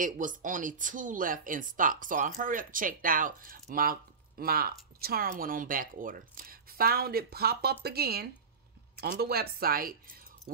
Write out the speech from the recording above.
It was only two left in stock. So I hurried up, checked out. My charm went on back order. Found it pop up again on the website.